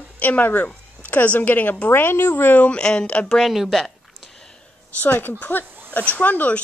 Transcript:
In my room, because I'm getting a brand new room and a brand new bed. So I can put a trundle or